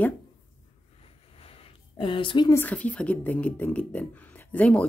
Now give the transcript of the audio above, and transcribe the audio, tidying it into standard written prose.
Sweetness خفيفة جدا جدا جدا زي ما قلت.